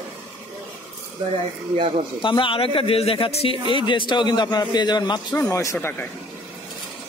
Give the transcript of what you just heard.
তো আমরা আরো একটা ড্রেস দেখাচ্ছি, এই ড্রেসটাও কিন্তু আপনারা পেয়ে যাবেন মাত্র 900 টাকায়।